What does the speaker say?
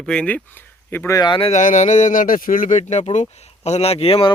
అయిపోయింది. ఇప్పుడు ఆయన అనేది ఏంటంటే ఫీల్డ్ పెట్టినప్పుడు అసలు నాకు ఏం.